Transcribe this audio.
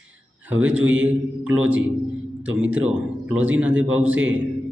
હવે જોઈએ ક્લોજી. તો મિત્રો, ક્લોજીના જે ભાવ છે.